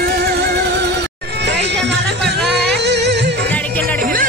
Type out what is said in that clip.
जयमाला पड़ रहा है, लड़के लड़के।